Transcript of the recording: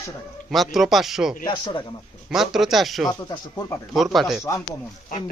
মাত্র 500। 400 টাকা মাত্র। মাত্র 400। মাত্র 400, ফোর পার্টের। ফোর পার্টের। আনকমন।